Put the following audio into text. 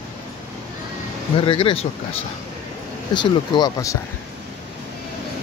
Me regreso a casa. Eso es lo que va a pasar.